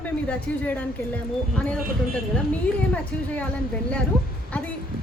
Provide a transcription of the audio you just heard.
మేము ఇది అచీవ్ చేయడానికి వెళ్ళాము అనేది ఒకటి ఉంటుంది కదా, మీరేం అచీవ్ చేయాలని వెళ్ళారు, అది?